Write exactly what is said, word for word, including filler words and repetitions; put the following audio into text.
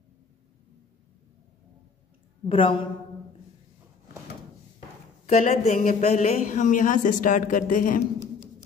Brown colour देंगे। पहले हम यहाँ से स्टार्ट करते हैं।